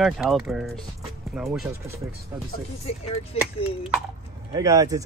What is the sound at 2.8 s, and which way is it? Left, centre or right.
Speech, left.